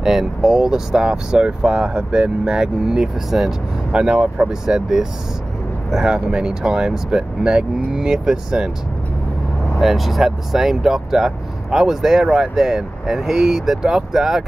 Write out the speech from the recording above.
And all the staff so far have been magnificent. I know I've probably said this however many times, but magnificent. And she's had the same doctor. I was there right then, and he, the doctor,